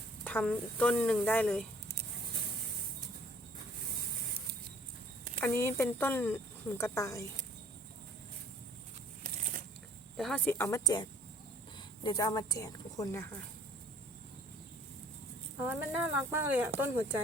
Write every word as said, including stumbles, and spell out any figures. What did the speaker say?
ทำอีกต้นหนึ่งได้เลย อันนี้เป็นต้นหูกระต่าย เดี๋ยวห้าสิเอามาแจก เดี๋ยวจะเอามาแจกทุกคนนะคะ อ๋อ มันน่ารักมากเลยอะต้นหัวใจ